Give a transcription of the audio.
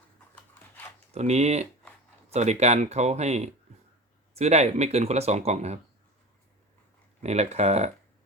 ตัวนี้ สวัสดิการเขาให้ ซื้อได้ไม่เกินคนละ2กล่องนะครับ ในราคา